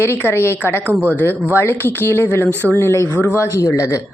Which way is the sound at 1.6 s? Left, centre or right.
Left.